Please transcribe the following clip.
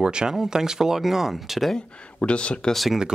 Our channel, and thanks for logging on. Today, we're discussing the